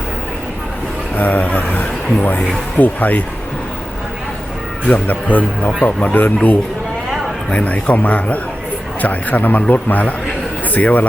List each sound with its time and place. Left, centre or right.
1.1 s speech: left
4.9 s speech: left